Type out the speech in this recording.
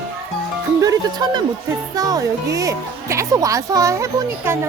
금별이도 처음엔 못했어. 여기 계속 와서 해보니까는.